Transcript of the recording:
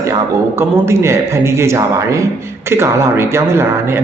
ပြားကိုကမွန်းသီးနဲ့ဖန်တီးခဲ့ကြပါတယ်။ခေတ်ကာလတွေပြောင်းလဲလာတာနဲ့။